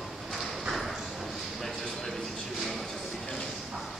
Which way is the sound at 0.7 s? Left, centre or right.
Centre.